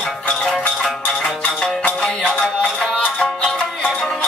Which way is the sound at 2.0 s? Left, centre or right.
Centre.